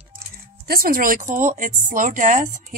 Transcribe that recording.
This one's really cool. It's Slow Death.